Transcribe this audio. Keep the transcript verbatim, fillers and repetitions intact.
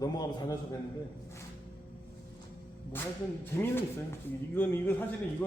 넘어가면 사 년 차 됐는데 뭐 하여튼 재미는 있어요. 이건 이거 사실은 이건.